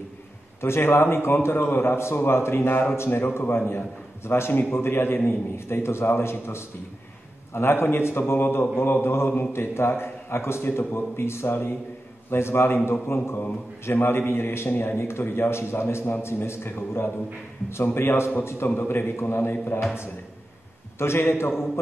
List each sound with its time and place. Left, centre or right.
0.6 s a man's voice: left
2.1 s mantra: left
3.0 s a man's voice: left
7.5 s a man's voice: left
8.3 s mantra: left
9.5 s a man's voice: left
19.4 s mantra: left
21.0 s a man's voice: left